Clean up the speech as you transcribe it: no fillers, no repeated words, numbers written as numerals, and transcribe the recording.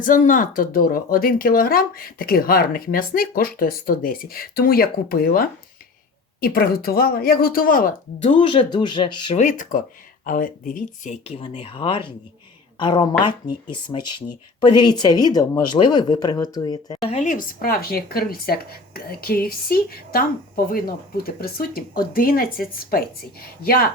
Занадто дорого. 1 кілограм таких гарних м'ясних коштує 110. Тому я купила і приготувала. Я готувала дуже-дуже швидко. Але дивіться, які вони гарні, ароматні і смачні. Подивіться відео, можливо, і ви приготуєте. Взагалі, в справжніх крильцях KFC там повинно бути присутнім 11 спецій. Я